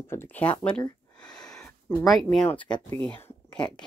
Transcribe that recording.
For the cat litter. Right now it's got the cat.